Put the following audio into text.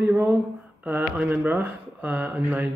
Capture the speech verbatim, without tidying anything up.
You all. Uh, I'm Emrah. Uh, I'm